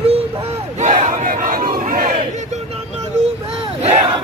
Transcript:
ये हमें मालूम है, ये जो नामालूम है।